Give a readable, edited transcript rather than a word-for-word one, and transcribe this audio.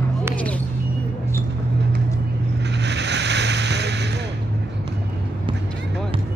Point.